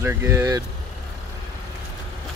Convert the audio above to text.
Are good.